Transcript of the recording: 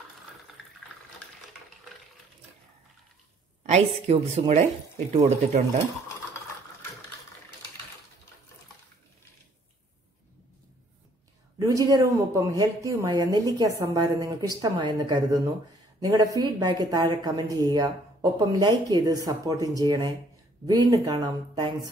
Ice ക്യൂബ്സും കൂടെ ഇട്ട് കൊടുത്തിട്ടുണ്ട്. രുചികരവും ഒപ്പം ഹെൽത്തിയുമായ നെല്ലിക്ക സംഭാരം നിങ്ങൾക്ക് ഇഷ്ടമായെന്ന് കരുതുന്നു. നിങ്ങളുടെ ഫീഡ്ബാക്ക് താഴെ കമന്റ് ചെയ്യുക. ഒപ്പം ലൈക്ക് ചെയ്ത് സപ്പോർട്ടും ചെയ്യണേ. വീണ്ടും കാണാം. Thanks.